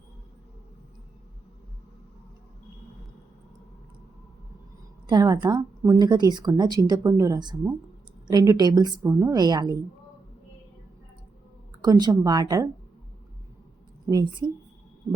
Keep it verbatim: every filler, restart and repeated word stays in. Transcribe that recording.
తర్వాత ముందుగా తీసుకున్న చింతపండు రసము రెండు టేబుల్ స్పూను వేయాలి. కొంచెం వాటర్ వేసి.